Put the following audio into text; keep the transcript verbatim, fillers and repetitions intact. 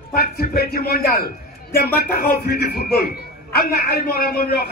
Participer ci mondial, dem ba taxaw fii di football, am na ay moromam yoo.